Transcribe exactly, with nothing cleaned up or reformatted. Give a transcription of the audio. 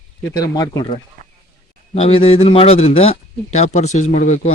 ಈ ಥರ ಮಾಡಿಕೊಂಡ್ರೆ ನಾವು ಇದು ಇದನ್ನು ಮಾಡೋದ್ರಿಂದ ಟ್ಯಾಪರ್ಸ್ ಯೂಸ್ ಮಾಡಬೇಕು.